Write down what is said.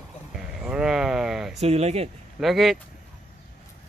Alright. So you like it? Like it?